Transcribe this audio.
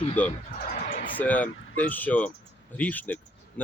Чудо — це те, що грішник.